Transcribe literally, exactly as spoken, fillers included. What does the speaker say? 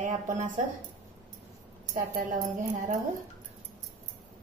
आपण असं ताटा लावून घेणार आहोत.